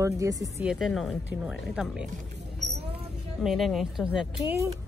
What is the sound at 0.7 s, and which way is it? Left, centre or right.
A woman's voice, centre.